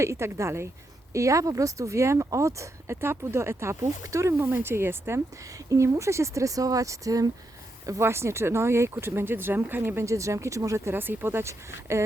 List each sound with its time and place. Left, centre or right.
0.0 s speech: right
4.4 s speech: right
5.6 s speech: right
7.9 s speech: right
10.9 s speech: right